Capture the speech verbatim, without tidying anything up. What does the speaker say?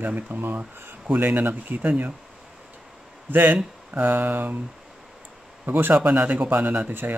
Gamit ng mga kulay na nakikita nyo. Then, um, pag-uusapan natin kung paano natin siya.